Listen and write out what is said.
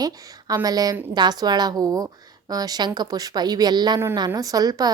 ಆಮೇಲೆ ದಾಸವಾಳ ಹೂವು, ಶಂಖಪುಷ್ಪ ಇವೆಲ್ಲನೂ ನಾನು ಸ್ವಲ್ಪ.